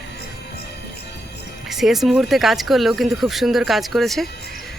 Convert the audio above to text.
শেষ মুহূর্তে কাজ করলেও কিন্তু খুব সুন্দর কাজ করেছে।